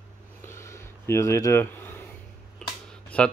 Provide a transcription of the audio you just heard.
Hier seht ihr, es hat